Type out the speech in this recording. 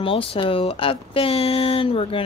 So oven, we're going